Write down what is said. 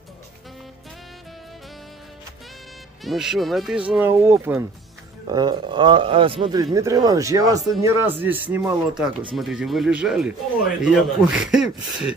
Ну что, написано Open. Смотри, Дмитрий Иванович, я вас тут не раз здесь снимал вот так вот. Смотрите, вы лежали. Ой, я